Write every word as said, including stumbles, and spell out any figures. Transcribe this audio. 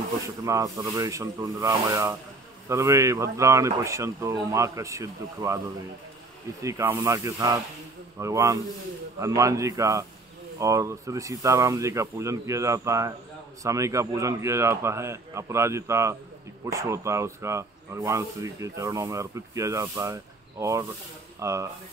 सुखिनः सर्वे सन्तु निरामया, सर्वे भद्राणि पश्यन्तु मा कश्चित् दुःखभाग् भवेत्। इसी कामना के साथ भगवान हनुमान जी का और श्री सीताराम जी का पूजन किया जाता है, समय का पूजन किया जाता है। अपराजिता एक पुष्प होता है, उसका भगवान श्री के चरणों में अर्पित किया जाता है और आ,